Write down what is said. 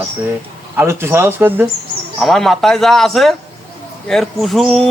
আছে আর একটু সহজ করে দে। আমার মাথায় যা আছে এর কুসুম।